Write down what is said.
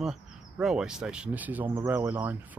Railway station. This is on the railway line